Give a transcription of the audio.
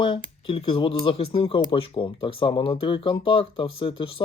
тільки з водозахисним ковпачком. Так само на три контакта, все те ж саме.